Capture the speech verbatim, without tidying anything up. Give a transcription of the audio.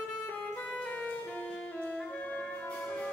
(no speech)